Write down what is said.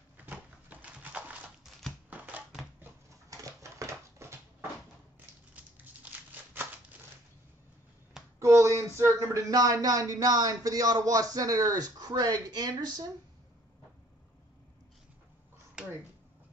Goalie insert number to 999 for the Ottawa Senators, Craig Anderson. Craig.